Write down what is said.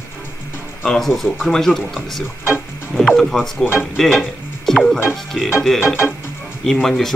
あ、そうそう、車いじろうと思ったんですよ。パーツ購入で、吸排気系で、インマニでしょ。